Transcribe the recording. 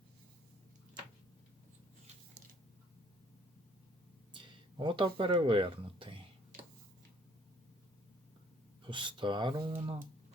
Ото перевернутий. Пуста руна.